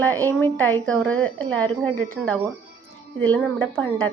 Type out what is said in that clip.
ഈ മിഠായി കവറ് എല്ലാവരും കണ്ടിട്ടുണ്ടാവും. ഇതിൽ നമ്മുടെ പണ്ടത്തെ.